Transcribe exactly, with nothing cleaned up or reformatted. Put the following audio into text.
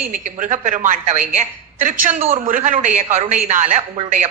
இன்னைக்கு முருகப்பெருமான்ட்ட வைங்க. திருச்செந்தூர் முருகனுடைய கருணையினால உங்களுடைய.